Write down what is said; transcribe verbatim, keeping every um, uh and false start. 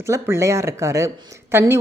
பிள்ளையார் இருக்கார். தண்ணி.